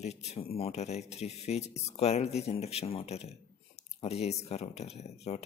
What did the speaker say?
Motor है, एक 3 phase squirrel cage induction motor है और ये इसका रोटर है।